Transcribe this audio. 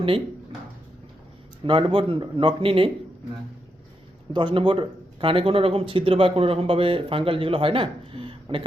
নেই। 9 নম্বর নকনি নেই। 10 নম্বর কানে কোনো রকম ছিদ্র বা কোনো রকমভাবে ফাঙ্গাল যেগুলো হয় না, মানে।